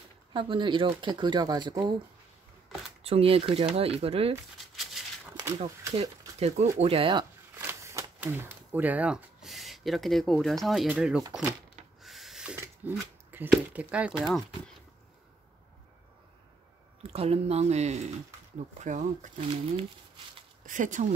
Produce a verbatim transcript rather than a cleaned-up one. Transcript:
화분을 이렇게 그려가지고 종이에 그려서 이거를 이렇게 대고 오려요. 음, 오려요. 이렇게 대고 오려서 얘를 놓고, 음, 그래서 이렇게 깔고요. 걸름망을 놓고요. 그 다음에는 세척.